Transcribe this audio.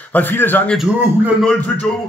Weil viele sagen jetzt, oh, 149 Euro.